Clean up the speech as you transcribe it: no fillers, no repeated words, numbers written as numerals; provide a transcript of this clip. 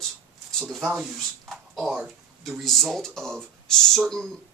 So the values are the result of certain